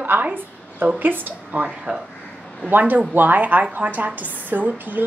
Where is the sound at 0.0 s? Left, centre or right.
Right.